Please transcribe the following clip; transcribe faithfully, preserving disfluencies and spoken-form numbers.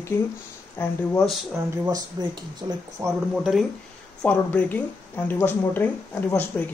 And reverse and reverse braking. So like forward motoring, forward braking, and reverse motoring and reverse braking.